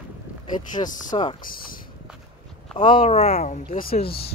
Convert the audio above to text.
It just sucks. All around. This is